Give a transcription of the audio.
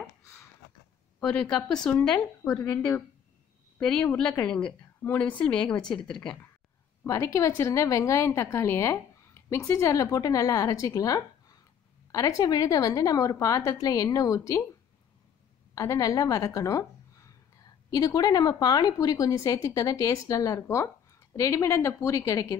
ஒரு கப்பு சுண்டல், ஒரு 2 பெரிய உருளைக்கிழங்கு 3 விசில் வேக வச்சு எடுத்திருக்கேன். வதக்கி வச்சுருந்த வெங்காயம் தக்காளியை மிக்சி ஜாரில் போட்டு நல்லா அரைச்சிக்கலாம். அரைச்ச விழுதை வந்து நம்ம ஒரு பாத்திரத்தில் எண்ணெய் ஊற்றி அதை நல்லா வதக்கணும். இது கூட நம்ம பானிபூரி கொஞ்சம் சேர்த்துக்கிட்டா தான் டேஸ்ட் நல்லாயிருக்கும். ரெடிமேடாக அந்த பூரி கிடைக்கிது.